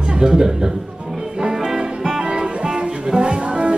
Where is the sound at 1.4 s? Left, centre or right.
Centre.